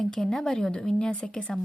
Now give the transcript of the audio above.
ಸಂಖ್ಯೆಯನ್ನು ಬರೆಯೋದು, ವಿನ್ಯಾಸಕ್ಕೆ.